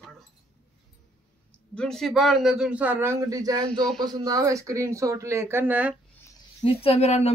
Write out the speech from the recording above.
जुणसी बाहण ने जुणसा रंग डिजाइन जो पसंद आवे स्क्रीनशॉट लेकर न नीचे मेरा नंबर।